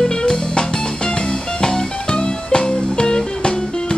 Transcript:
(no speech)